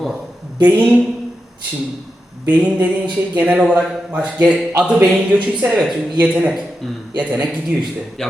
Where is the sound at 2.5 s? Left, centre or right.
Right.